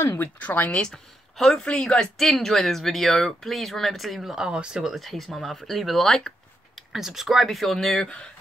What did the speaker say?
With trying these. Hopefully you guys did enjoy this video. Please remember to leave, oh, I've still got the taste in my mouth. Leave a like and subscribe if you're new.